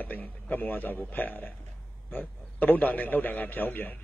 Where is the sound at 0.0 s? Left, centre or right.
Left.